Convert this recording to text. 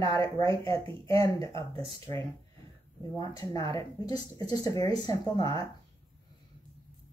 Knot it right at the end of the string. We want to knot it. It's just a very simple knot.